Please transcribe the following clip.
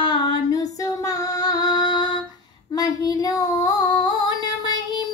సుమా మహిలోన.